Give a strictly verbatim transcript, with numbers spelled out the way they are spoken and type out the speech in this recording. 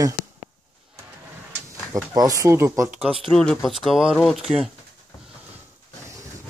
Под посуду, под кастрюли, под сковородки.